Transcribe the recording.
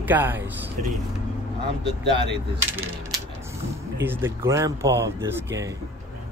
Guys. Three. I'm the daddy of this game. He's the grandpa of this game.